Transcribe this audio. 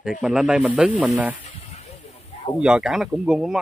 Thiệt mình lên đây mình đứng mình cũng dò cẳng nó cũng gung lắm á.